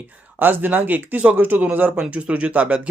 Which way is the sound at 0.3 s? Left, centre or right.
Right.